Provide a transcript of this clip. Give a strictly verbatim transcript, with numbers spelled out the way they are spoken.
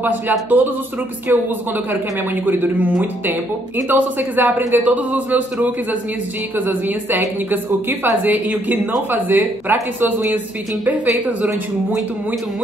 Compartilhar todos os truques que eu uso quando eu quero que a minha manicure dure muito tempo. Então, se você quiser aprender todos os meus truques, as minhas dicas, as minhas técnicas, o que fazer e o que não fazer para que suas unhas fiquem perfeitas durante muito, muito, muito